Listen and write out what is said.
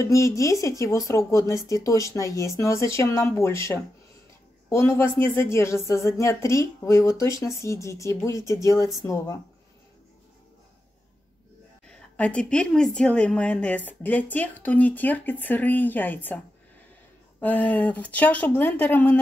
Дней 10 его срок годности точно есть, но зачем нам больше? Он у вас не задержится, за дня 3 вы его точно съедите и будете делать снова. А теперь мы сделаем майонез для тех, кто не терпит сырые яйца. В чашу блендера мы